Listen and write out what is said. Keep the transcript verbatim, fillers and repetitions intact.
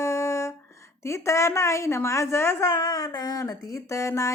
तिथं नाही न माझं जाणं, तिथं नाही.